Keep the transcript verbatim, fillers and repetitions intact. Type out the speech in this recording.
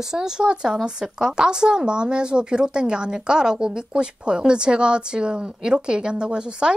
순수하지 않았을까? 따스한 마음에서 비롯된 게 아닐까라고 믿고 싶어요. 근데 제가 지금 이렇게 얘기한다고 해서 싸이